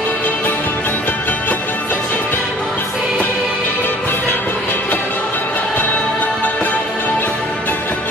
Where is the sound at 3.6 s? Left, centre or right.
Left.